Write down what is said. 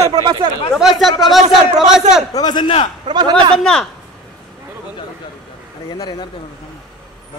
Prabhas sir, Prabhas sir, Prabhas sir, Prabhas sir, Prabhas अण्णा, प्रभास अण्णा. अरे येणार येणार ते.